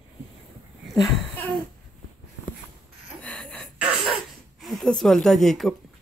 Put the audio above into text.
No te suelta, Jacob.